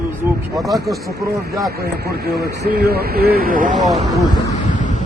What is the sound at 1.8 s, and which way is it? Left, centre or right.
Speech, right.